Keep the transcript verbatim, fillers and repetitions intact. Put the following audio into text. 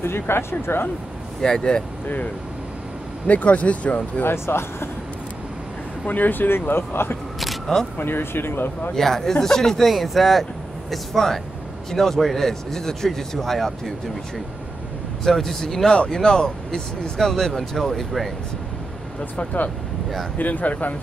Did you crash your drone? Yeah, I did. Dude. Nick crashed his drone too. I saw. When you were shooting Low Fog. Huh? When you were shooting Low Fog? Yeah, it's the shitty thing is that it's fine. He knows where it is. It's just the tree just too high up to, to retreat. So it's just, you know, you know, it's, it's gonna live until it rains. That's fucked up. Yeah. He didn't try to climb the